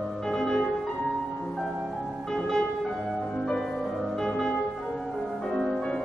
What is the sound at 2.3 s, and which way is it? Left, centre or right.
Music, centre.